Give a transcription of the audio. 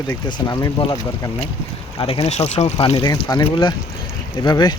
দেখতেছেন, আমি বলার দরকার নাই। আর এখানে সবসময় পানি, দেখেন পানিগুলা এভাবে।